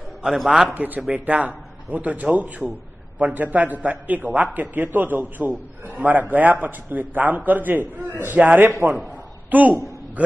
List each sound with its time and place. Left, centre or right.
0.2 s a man's voice: centre
0.7 s a man's voice: right
8.9 s a sound: right